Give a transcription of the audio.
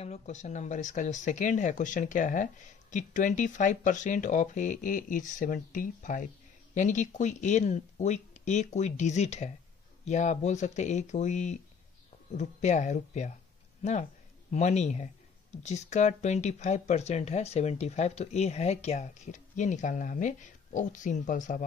हम लोग question number इसका जो सेकेंड है, क्वेश्चन क्या है कि 25% of A is 75, यानी कि कोई ए कोई डिजिट है या बोल सकते ए कोई रुपया है, रुपया ना मनी है जिसका 25% है 75, तो ए है क्या आखिर, ये निकालना हमें। बहुत सिंपल सा।